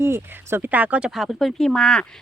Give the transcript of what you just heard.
ส่วนพี่ตาก็จะพาเพื่อนๆพี่มา